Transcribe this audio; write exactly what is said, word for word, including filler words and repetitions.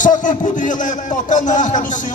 Só quem podia tocar na arca do Senhor.